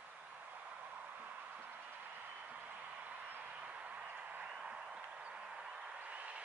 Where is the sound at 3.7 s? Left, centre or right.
Right.